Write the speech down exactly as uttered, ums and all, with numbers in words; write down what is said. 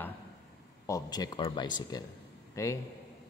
object or bicycle. Okay?